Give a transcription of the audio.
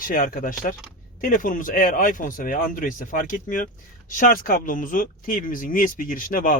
Şey arkadaşlar, telefonumuz eğer iPhone ise veya Android ise fark etmiyor. Şarj kablomuzu teybimizin USB girişine bağlıyoruz.